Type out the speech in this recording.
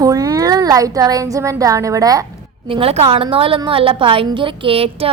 Full light arrangement ആണ് ഇവിടെ. നിങ്ങൾ കാണുന്ന പോലൊന്നും അല്ല, ഭയങ്കര കയറ്റം.